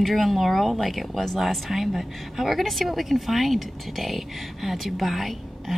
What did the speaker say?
Andrew and Laurel like it was last time, but we're gonna see what we can find today to buy.